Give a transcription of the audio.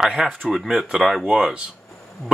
I have to admit that I was.